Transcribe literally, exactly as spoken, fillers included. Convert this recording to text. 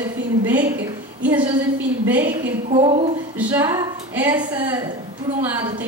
Josephine Baker, e a Josephine Baker como já essa, por um lado, tem